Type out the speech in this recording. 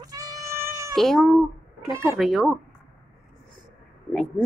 क्यों, क्या कर रही हो? नहीं।